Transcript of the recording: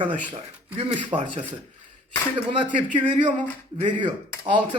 Arkadaşlar, gümüş parçası. Şimdi buna tepki veriyor mu? Veriyor. Altın.